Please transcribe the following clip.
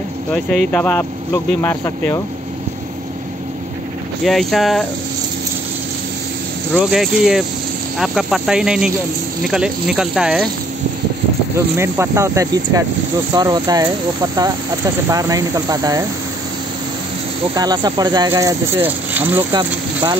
तो ऐसे ही दवा आप लोग भी मार सकते हो। ये ऐसा रोग है कि ये आपका पत्ता ही नहीं निकलता है। जो मेन पत्ता होता है बीच का जो सर होता है वो पत्ता अच्छा से बाहर नहीं निकल पाता है, वो काला सा पड़ जाएगा, या जैसे हम लोग का बाल।